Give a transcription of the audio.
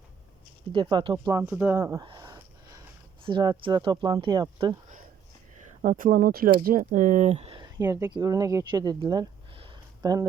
Bir defa toplantıda ziraatçılar toplantı yaptı. Atılan ot ilacı yerdeki ürüne geçiyor dediler. Ben de